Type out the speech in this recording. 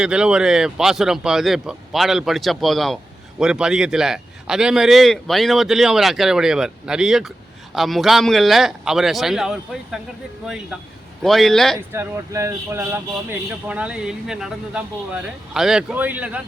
இதில் ஒரு பாசுரம் பாடல் படித்தா போதும் ஒரு பதிகத்தில். அதேமாதிரி வைணவத்திலையும் அவர் அக்கறை உடையவர். நிறைய முகாம்களில் அவரை அவர் போய் தங்குறதே கோயில் தான். கோயிலில் 5 ஸ்டார் ஹோட்டலில் இது போலெல்லாம் போகாமல் எங்கே போனாலும் எளிமையாக நடந்து தான் போவார். அதே கோயிலில் தான்.